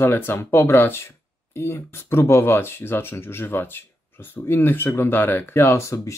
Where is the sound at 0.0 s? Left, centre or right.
Left.